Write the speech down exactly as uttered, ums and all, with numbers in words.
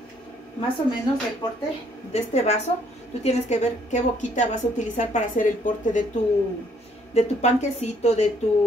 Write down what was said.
Más o menos el porte de este vaso. Tú tienes que ver qué boquita vas a utilizar para hacer el porte de tu, de tu panquecito, de tu